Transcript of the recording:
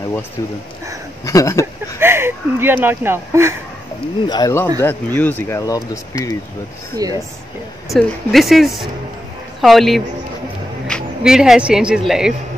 I was student. You are not now. I love that music. I love the spirit, but yes. Yeah. So this is how weed has changed his life.